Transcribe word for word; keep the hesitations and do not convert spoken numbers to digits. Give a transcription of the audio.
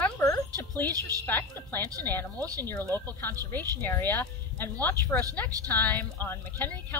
Remember to please respect the plants and animals in your local conservation area, and watch for us next time on McHenry County.